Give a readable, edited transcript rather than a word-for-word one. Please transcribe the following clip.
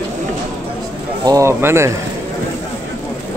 Xo'p, mana.